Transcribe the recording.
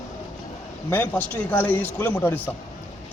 మేము ఫస్ట్ ఈ కాలేజ్, ఈ స్కూల్లో ముట్టడిస్తాం.